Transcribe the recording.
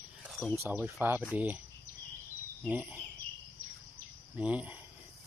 ตรงเสาไฟฟ้าพอดี นี่ นี่